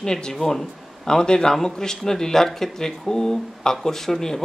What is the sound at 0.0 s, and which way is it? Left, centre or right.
A man's voice, centre.